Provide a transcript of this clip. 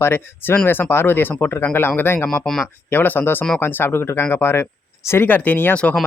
பாரு, சிவன் வேஷம் பார்வதி வேஷம் போட்டிருக்காங்கல்ல, அவங்க தான் எங்கள் அம்மா அப்பா அம்மா. எவ்வளோ சந்தோஷமாக உட்காந்து சாப்பிட்டுக்கிட்டு இருக்காங்க பாரு. சரி கார்த்தி, நீ ஏன் சோகமாக